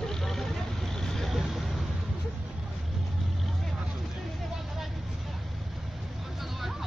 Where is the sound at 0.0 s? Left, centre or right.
Centre.